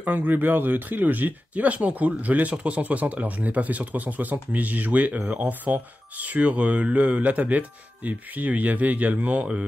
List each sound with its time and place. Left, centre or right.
0.0 s speech: right